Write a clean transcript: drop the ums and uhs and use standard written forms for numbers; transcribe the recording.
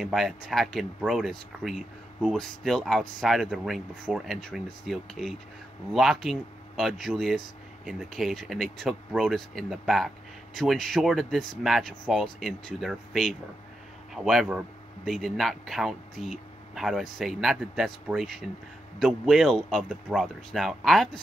By attacking Brodus Creed, who was still outside of the ring before entering the steel cage, locking Julius in the cage, and they took Brodus in the back to ensure that this match falls into their favor. However, they did not count the, how do I say, not the desperation, the will of the brothers. Now, I have to